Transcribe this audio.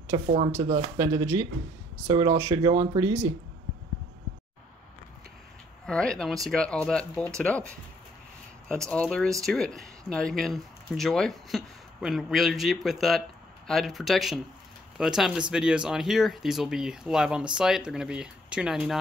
To form to the bend of the Jeep, so it all should go on pretty easy. All right, then once you got all that bolted up, that's all there is to it. Now you can enjoy when wheel your Jeep with that added protection. By the time this video is on here, these will be live on the site. They're going to be $299.